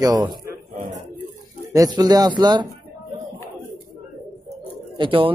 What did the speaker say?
Ikkovi. Nechi pul deyapsizlar? Ikkovini.